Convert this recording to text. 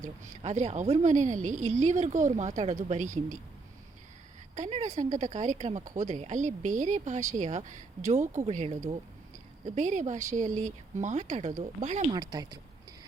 ಆದರೆ ಅವ್ರ ಮನೆಯಲ್ಲಿ ಇಲ್ಲಿವರೆಗೂ ಅವ್ರು ಮಾತಾಡೋದು ಬರೀ ಹಿಂದಿ. ಕನ್ನಡ ಸಂಘದ ಕಾರ್ಯಕ್ರಮಕ್ಕೆ ಹೋದರೆ ಅಲ್ಲಿ ಬೇರೆ ಭಾಷೆಯ ಜೋಕುಗಳು ಹೇಳೋದು, ಬೇರೆ ಭಾಷೆಯಲ್ಲಿ ಮಾತಾಡೋದು ಬಹಳ ಮಾಡ್ತಾಯಿದ್ರು.